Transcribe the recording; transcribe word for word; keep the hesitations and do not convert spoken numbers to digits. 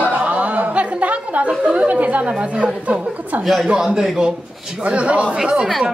아, 근데 하고 나서 그으면 되잖아, 마지막에 더. 그렇잖아. 야, 이거 안 돼, 이거. 아니야, 상관없어, 상관없어.